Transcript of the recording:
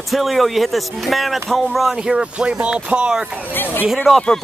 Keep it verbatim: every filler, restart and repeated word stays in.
Tilio, you hit this mammoth home run here at Play Ball Park. You hit it off of